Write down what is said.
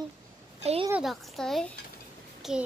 Are you the doctor?